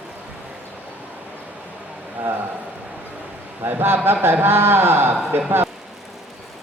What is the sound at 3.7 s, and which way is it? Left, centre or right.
A man's voice, right.